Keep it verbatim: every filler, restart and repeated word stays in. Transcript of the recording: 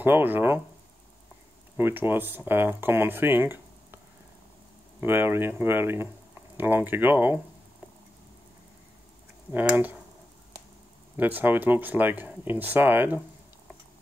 Closure, which was a common thing very, very long ago. And that's how it looks like inside.